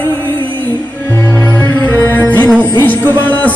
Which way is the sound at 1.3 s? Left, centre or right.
Left.